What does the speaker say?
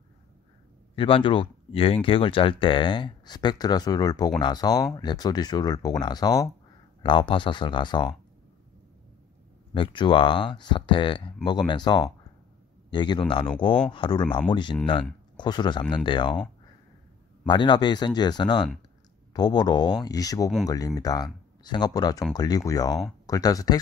일반적으로 여행 계획을 짤 때 스펙트라 쇼를 보고 나서 랩소디 쇼를 보고 나서 라우파사스를 가서 맥주와 사테 먹으면서 얘기도 나누고 하루를 마무리 짓는 코스로 잡는데요. 마리나 베이 샌즈에서는 도보로 25분 걸립니다. 생각보다 좀 걸리고요. 그렇다 해서